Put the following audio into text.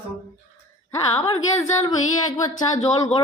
হ্যাঁ, আবার গ্যাস জ্বালবো, এই একবার চা জল গরম।